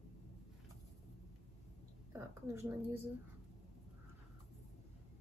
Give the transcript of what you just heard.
Так, нужно низы.